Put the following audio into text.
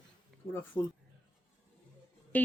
পুরো ফুল। এই।